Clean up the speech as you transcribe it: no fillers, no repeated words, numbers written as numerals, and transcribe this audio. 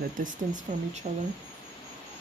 A distance from each other.